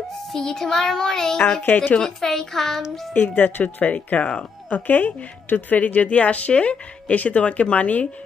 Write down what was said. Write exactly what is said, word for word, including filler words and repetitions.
See you tomorrow morning if the Okay, to- tooth fairy comes. If the tooth fairy come, okay? Tooth fairy যদি আসে, এসে তোমাকে মানি।